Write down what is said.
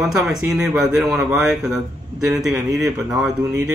One time I seen it, but I didn't want to buy it because I didn't think I needed it, but now I do need it.